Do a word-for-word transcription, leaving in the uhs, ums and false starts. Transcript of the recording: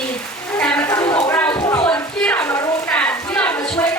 แต่มันคือของเราทุกคนที่เรามาร่วมกันที่เรามาช่วย